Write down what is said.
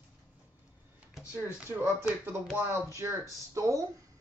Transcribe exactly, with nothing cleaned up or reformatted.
Series two update for the Wild, Jarrett Stoll.